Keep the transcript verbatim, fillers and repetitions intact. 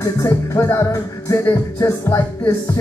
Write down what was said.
To take, but I done been it just like this.